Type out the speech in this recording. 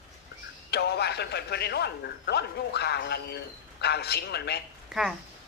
เจ้าอาวาสเพิ่นได้นอนอยู่ข้างอันข้างสิมมันไหม ค่ะ